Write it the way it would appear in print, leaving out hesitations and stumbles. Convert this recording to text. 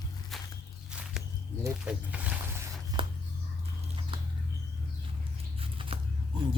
Delete.